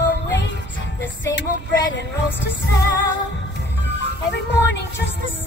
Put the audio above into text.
Wait, the same old bread and rolls to sell. Every morning just the